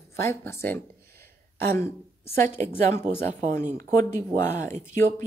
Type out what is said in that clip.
5%. And such examples are found in Cote d'Ivoire, Ethiopia.